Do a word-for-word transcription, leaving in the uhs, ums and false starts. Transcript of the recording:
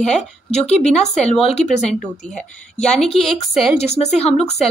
है जो कि बिना सेल वॉल की प्रेजेंट होती है, यानी कि एक सेल जिसमें से हम लोग सेल।